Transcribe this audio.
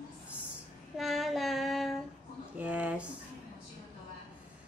Nana. Yes.